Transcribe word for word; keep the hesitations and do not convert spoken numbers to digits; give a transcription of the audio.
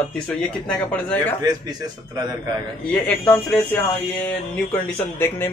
बत्तीस सौ। ये कितना का पड़ जाएगा? ये फ्रेश पीस है, सत्रह हजार का आएगा। ये एकदम फ्रेश है। हाँ, ये न्यू कंडीशन देखने।